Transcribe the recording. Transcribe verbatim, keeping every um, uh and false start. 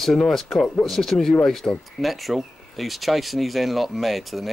It's a nice cock. What system is he raced on? Natural. He's chasing his hen like mad to the